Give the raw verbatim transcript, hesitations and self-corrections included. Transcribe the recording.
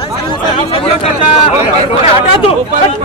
हटा दो।